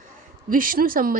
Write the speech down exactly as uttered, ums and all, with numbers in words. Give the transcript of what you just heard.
विष्णू संबंधी.